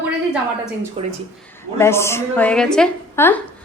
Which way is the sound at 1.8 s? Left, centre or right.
Centre.